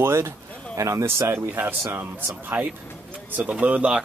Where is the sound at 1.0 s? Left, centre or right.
Right.